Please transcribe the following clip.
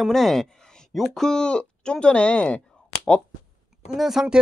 때문에 요크 좀 전에 없는 상태.